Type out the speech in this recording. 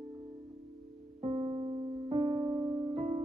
(no speech)